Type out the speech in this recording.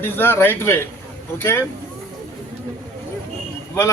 Is the right way. Okay. ఇవాళ.